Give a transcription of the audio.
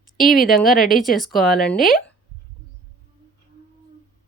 ఈ విధంగా రెడీ చేసుకోవాలండి.